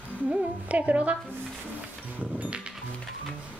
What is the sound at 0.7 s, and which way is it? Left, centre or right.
Speech, right.